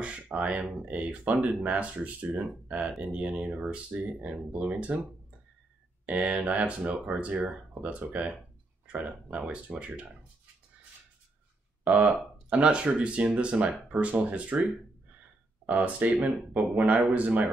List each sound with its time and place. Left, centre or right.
0.0 s speech: right
6.0 s speech: right
11.8 s speech: right